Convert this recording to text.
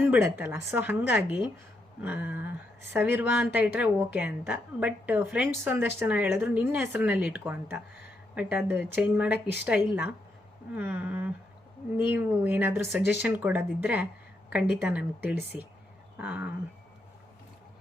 ಬಂದ್ಬಿಡತ್ತಲ್ಲ. So ಹಾಗಾಗಿ ಸವಿರ್ವಾ ಅಂತ ಇಟ್ಟರೆ ಓಕೆ ಅಂತ. ಬಟ್ ಫ್ರೆಂಡ್ಸ್ ಒಂದಷ್ಟು ಜನ ಹೇಳಿದ್ರು ನಿನ್ನ ಹೆಸರಿನಲ್ಲಿ ಇಟ್ಕೊ ಅಂತ. ಬಟ್ ಅದು ಚೇಂಜ್ ಮಾಡೋಕ್ಕೆ ಇಷ್ಟ ಇಲ್ಲ. ನೀವು ಏನಾದರೂ ಸಜೆಷನ್ ಕೊಡೋದಿದ್ದರೆ ಖಂಡಿತ ನನಗೆ ತಿಳಿಸಿ.